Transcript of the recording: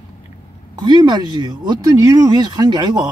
그게 말이지. 어떤 일을 위해서 하는 게 아니고.